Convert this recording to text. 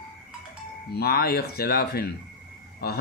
मा इख्तिलाफिन।